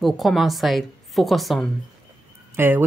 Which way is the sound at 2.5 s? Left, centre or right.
Right.